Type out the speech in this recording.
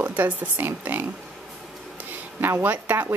It does the same thing. Now what that would